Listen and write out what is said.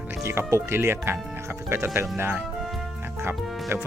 หรือกระปุกที่เรียกกันนะครับ ก็จะเติมได้ นะครับเติม